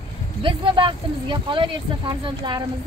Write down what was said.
Bizni baxtimizga, qolaversa farzandlarimizni.